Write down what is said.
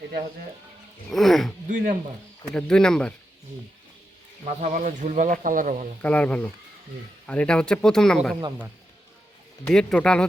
এটা হচ্ছে 2 নাম্বার। এটা 2 নাম্বার। জি, মাথা ভালো, ঝুল ভালো, কালারও ভালো। কালার ভালো। জি। আর এটা হচ্ছে প্রথম নাম্বার। প্রথম নাম্বার। দিয়ে টোটাল।